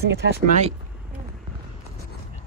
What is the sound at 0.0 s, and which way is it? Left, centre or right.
Speech, right.